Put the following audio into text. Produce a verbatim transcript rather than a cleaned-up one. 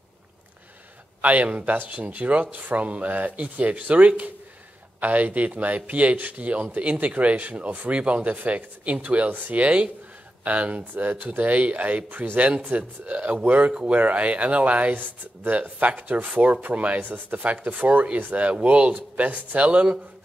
I am Bastien Girod from uh, E T H Zurich. I did my P H D on the integration of rebound effects into L C A, and uh, today I presented a work where I analyzed the Factor four promises. The Factor four is a world bestseller.